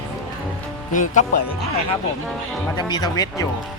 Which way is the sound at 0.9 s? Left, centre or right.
Left.